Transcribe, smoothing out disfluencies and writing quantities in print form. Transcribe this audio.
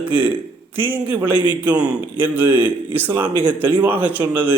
தீங்கு விளைவிக்கும் என்று இஸ்லாம் மிக தெளிவாக சொன்னது.